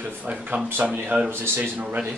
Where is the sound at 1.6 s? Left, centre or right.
Right.